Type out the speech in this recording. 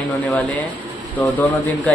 होने वाले हैं। तो दोनों दिन का।